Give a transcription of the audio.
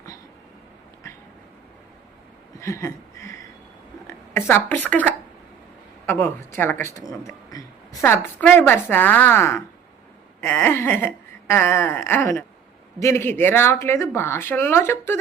అబ్బో చాలా కష్టంగా ఉంది. సబ్స్క్రైబర్సా? అవును, దీనికి ఇదే రావట్లేదు, భాషల్లో చెప్తుంది.